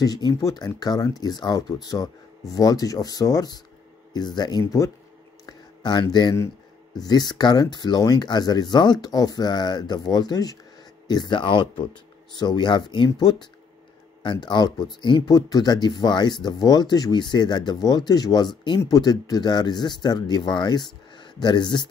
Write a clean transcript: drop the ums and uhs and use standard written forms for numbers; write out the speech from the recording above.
Input and current is output. So voltage of source is the input, and then this current flowing as a result of the voltage is the output. So we have input and output. Input to the device, the voltage, we say that the voltage was inputted to the resistor device. The resistor